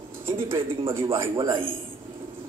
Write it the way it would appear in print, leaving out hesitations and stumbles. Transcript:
Hindi pwedeng maghiwa-hiwalay.